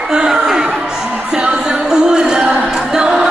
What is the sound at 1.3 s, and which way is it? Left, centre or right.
Music, centre.